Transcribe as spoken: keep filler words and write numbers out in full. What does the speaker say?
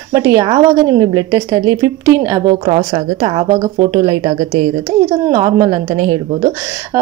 But ಯಾವಾಗ ನಿಮಗೆ blood ಟೆಸ್ಟಲ್ಲಿ fifteen above cross ಆಗುತ್ತೆ, ಆವಾಗ ಫೋಟೋ ಲೈಟ್ ಅಗತ್ಯ ಇರುತ್ತೆ. ಇದೊಂದು ನಾರ್ಮಲ್ ಅಂತಲೇ ಹೇಳ್ಬೋದು.